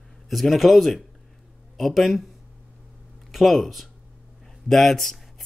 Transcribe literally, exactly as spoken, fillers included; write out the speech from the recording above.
It's gonna close it. Open, close. That's